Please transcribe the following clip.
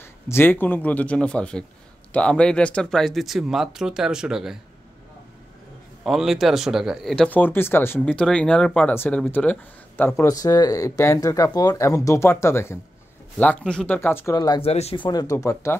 যে কোনো গ্রোথের জন্য পারফেক্ট। তো আমরা এই ড্রেসটার প্রাইস দিচ্ছি মাত্র 1300 টাকায়, অনলি 1300 টাকা। এটা 4 পিস কালেকশন, ভিতরে ইনারের পার্ট আছে এটার ভিতরে, তারপর হচ্ছে প্যান্টের কাপড় এবং দোপাট্টা দেখেন, লাকনো সুতার কাজ করা লাক্সারি শিফনের দোপাট্টা।